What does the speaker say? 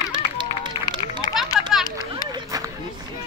Au revoir, papa.